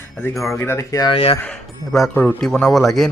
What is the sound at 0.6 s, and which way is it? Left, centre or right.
Speech, left.